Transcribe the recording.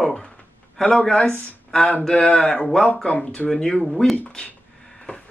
Hello guys, and welcome to a new week.